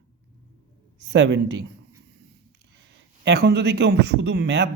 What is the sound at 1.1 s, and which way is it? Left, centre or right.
Speech, right.